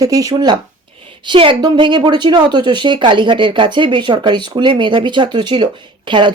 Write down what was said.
থেকেই শুনলাম। সে একদম ভেঙে পড়েছিল, অথচ সে কালীঘাটের কাছে বেসরকারি স্কুলে মেধাবী ছাত্র ছিল। খেলা।